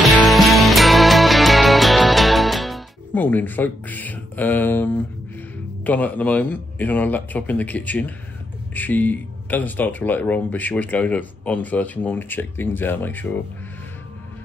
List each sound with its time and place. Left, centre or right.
0.0 s music: centre
5.9 s speech: centre